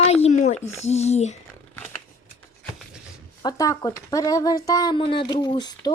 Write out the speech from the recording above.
Її. Отак от перевертаємо на другу сторону.